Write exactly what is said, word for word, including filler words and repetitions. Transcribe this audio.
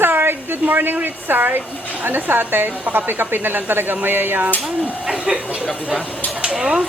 Richard, good morning, Richard. Ano sa atin? Pakape-kape na lang talaga mayayaman. Kape ba? Oh.